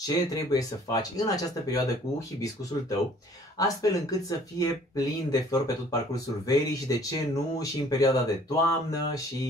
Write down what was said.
Ce trebuie să faci în această perioadă cu hibiscusul tău, astfel încât să fie plin de flori pe tot parcursul verii și, de ce nu, și în perioada de toamnă și